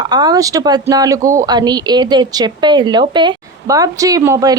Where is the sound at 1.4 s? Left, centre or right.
Centre.